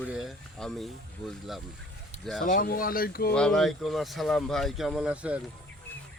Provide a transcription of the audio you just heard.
ঘুরে আমি বুঝলাম যে আসসালামু আলাইকুম। ওয়ালাইকুম আসসালাম ভাই, কেমন আছেন?